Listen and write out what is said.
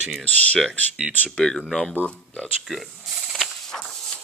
Is 6. Eats a bigger number. That's good.